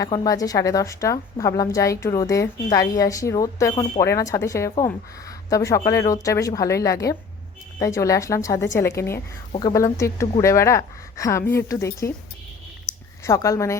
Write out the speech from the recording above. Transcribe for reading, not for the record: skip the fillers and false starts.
এখন বাজে 10:30। ভাবলাম যাই একটু রোদে দাঁড়িয়ে আসি। রোদ তো এখন পড়ে না ছাদে সেরকম, তবে সকালে রোদটা বেশ ভালোই লাগে, তাই চলে আসলাম ছাদে ছেলেকে নিয়ে। ওকে বললাম তুই একটু ঘুরে বেড়া, আমি একটু দেখি। সকাল মানে।